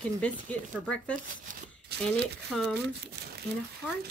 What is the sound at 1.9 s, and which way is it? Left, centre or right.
Speech, right.